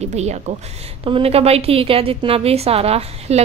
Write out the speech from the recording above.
भैया को। तो मैंने कहा भाई ठीक है, जितना भी सारा।